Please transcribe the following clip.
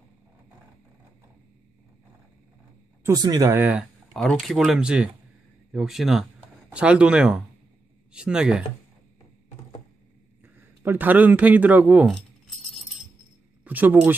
좋습니다. 예. 아로키 골렘지 역시나 잘 도네요. 신나게. 빨리 다른 팽이들하고 붙여보고.